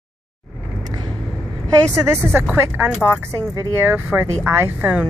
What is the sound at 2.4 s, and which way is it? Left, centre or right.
Speech, right.